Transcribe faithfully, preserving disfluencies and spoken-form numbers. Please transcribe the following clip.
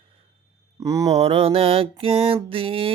মরণ একদিন।